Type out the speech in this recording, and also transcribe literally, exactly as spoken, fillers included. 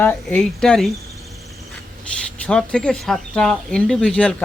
এইটারই ছ থেকে সাতটা ইন্ডিভিজুয়াল।